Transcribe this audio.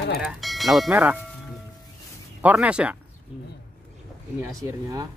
Merah. Laut Merah. Kornes ya? Ini asirnya.